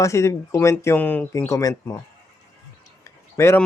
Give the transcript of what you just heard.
Positive comment yung comment mo. Meron.